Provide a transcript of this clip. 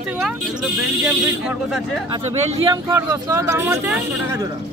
এগুলো Belgium breed খরগোশ আছে। আচ্ছা, বেলজিয়াম খরগোশ কত দাম আছে? 500 টাকা জোড়া।